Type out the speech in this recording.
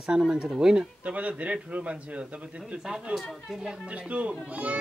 सानो मान्छे त होइन। तपाईँ त धेरै ठुलो मान्छे हो, तपाईँ त्यस्तो।